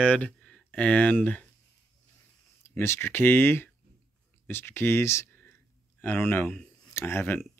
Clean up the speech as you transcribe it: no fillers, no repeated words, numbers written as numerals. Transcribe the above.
And Mr. Key, Mr. Keys, I don't know. I haven't